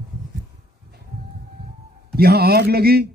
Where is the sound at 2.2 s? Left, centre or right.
Right.